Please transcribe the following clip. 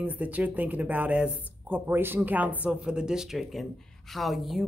That you're thinking about as corporation counsel for the district and how you